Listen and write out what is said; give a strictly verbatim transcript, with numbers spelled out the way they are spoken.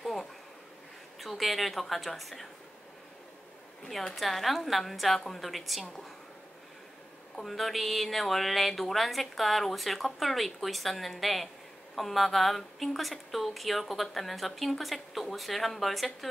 두 개를 더 가져왔어요. 여자랑 남자 곰돌이 친구. 곰돌이는 원래 노란 색깔 옷을 커플로 입고 있었는데 엄마가 핑크색도 귀여울 것 같다면서 핑크색도 옷을 한 벌 세트.